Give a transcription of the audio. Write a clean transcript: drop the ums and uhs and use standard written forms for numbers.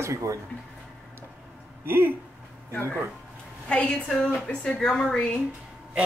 It's recording. Yeah. It's recording. Hey YouTube, it's your girl Marie.